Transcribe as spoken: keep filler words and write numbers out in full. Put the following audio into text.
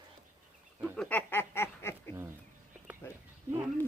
อืม เนี่ยมัน